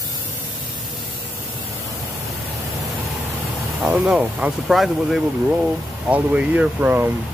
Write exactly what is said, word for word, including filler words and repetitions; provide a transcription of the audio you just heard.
I don't know. I'm surprised it was able to roll all the way here from.